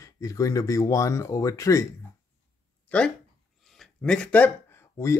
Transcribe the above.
It's going to be 1 over 3. Okay? Next step, we